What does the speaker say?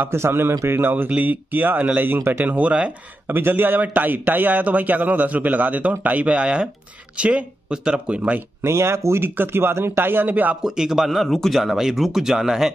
आपके सामने मैं predict now पे क्लिक किया, एनालाइजिंग पैटर्न हो रहा है। अभी जल्दी आ जाए भाई। टाई आया तो भाई क्या करता हूँ, 10 रुपये लगा देता हूँ। टाई पे आया है 6, उस तरफ कोई भाई नहीं आया, कोई दिक्कत की बात नहीं। टाई आने पे आपको एक बार ना रुक जाना भाई, रुक जाना है।